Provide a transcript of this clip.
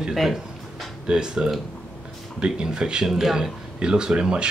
There's a big infection there. It looks very much.